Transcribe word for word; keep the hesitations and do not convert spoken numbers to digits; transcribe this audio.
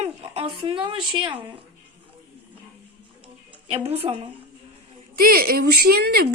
Aslında ama şey ama. Ya buz ama. De, e, bu şeyin de.